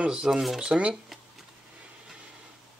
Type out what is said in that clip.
С занозами.